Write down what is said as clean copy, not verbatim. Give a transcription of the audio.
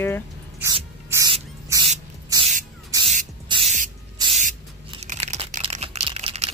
Here.